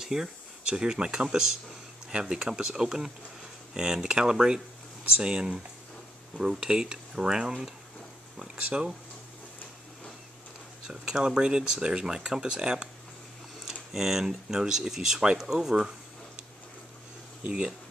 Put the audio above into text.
Here. So here's my compass. I have the compass open, and to calibrate, it's saying rotate around like so. So I've calibrated, so there's my compass app. And notice if you swipe over, you get